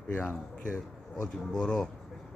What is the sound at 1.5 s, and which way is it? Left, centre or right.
Speech, centre.